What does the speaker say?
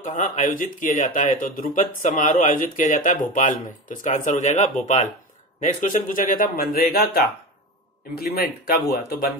कहाँ आयोजित किया जाता है? तो ध्रुपद समारोह आयोजित किया जाता है भोपाल में, तो इसका आंसर हो जाएगा भोपाल। नेक्स्ट क्वेश्चन पूछा गया था मनरेगा का इंप्लीमेंट कब हुआ? तो